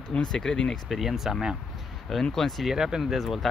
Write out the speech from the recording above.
Un secret din experiența mea. În consilierea pentru dezvoltare.